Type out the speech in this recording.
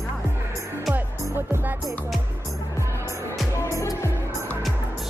But what does that taste like?